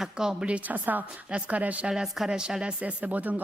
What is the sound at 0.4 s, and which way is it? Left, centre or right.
A woman's voice, right.